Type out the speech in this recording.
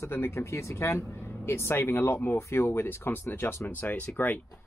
Than the computer can. It's saving a lot more fuel with its constant adjustment, so it's a great